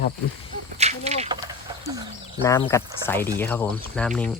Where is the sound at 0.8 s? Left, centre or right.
Centre.